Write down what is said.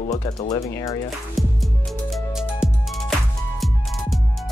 Look at the living area.